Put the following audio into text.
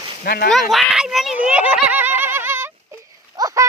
นั่นละ เรื่องวายแม่นี่ดี